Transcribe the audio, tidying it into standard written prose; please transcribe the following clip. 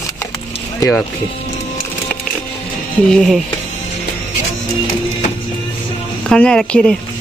ये आपकी। ये है। कहाँ जाए रखी रे?